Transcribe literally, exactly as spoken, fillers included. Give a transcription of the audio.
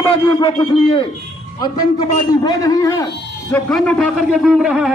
आतंकवादियों को कुछ लिए। आतंकवादी वो नहीं है जो गन उठा करके घूम रहा है।